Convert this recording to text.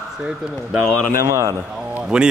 Certo ou não? Da hora, né, mano? Da hora. Bonito.